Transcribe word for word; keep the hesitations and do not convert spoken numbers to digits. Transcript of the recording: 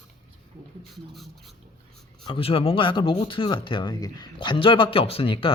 로봇 나오는 거랑 똑같아. 아, 그렇죠. 뭔가 약간 로보트 같아요. 이게 관절밖에 없으니까.